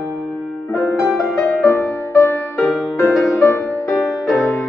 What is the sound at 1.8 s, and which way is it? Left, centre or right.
Music, left.